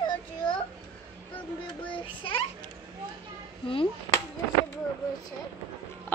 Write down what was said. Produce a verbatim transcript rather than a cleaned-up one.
Çocuğu. Bu bu bu. Hı? Bu bu bu.